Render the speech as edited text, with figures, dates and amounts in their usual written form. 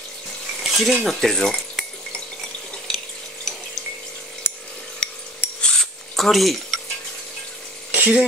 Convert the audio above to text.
綺麗になってるぞ。すっかり綺麗。